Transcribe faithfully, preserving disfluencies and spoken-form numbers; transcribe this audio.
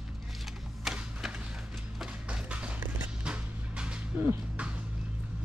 Hmm.